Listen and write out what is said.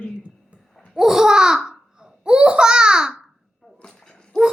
Oha! Oha!